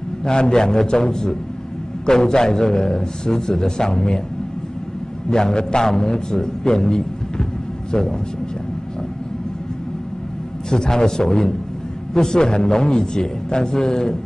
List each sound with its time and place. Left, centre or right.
0.2 s a man's voice: left
5.3 s a man's voice: left
10.7 s a man's voice: left